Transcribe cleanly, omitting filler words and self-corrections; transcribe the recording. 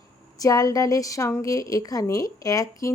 চাল ডালের সঙ্গে এখানে 1।